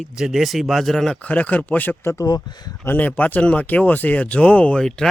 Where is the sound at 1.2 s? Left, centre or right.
Left.